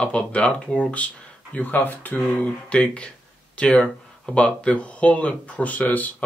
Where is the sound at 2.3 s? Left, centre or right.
Left.